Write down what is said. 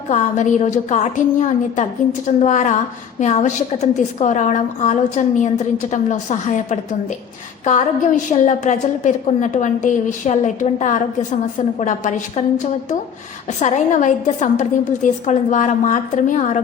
మరి ఈరోజు కాఠిన్యాన్ని తగ్గించడం ద్వారా మీ ఆవశ్యకతను తీసుకురావడం, ఆలోచన నియంత్రించడంలో సహాయపడుతుంది. ఆరోగ్య విషయంలో ప్రజలు పేర్కొన్నటువంటి విషయాల్లో ఎటువంటి ఆరోగ్య సమస్యను కూడా పరిష్కరించవద్దు. సరైన వైద్య సంప్రదింపులు తీసుకోవడం ద్వారా మాత్రమే ఆరోగ్య.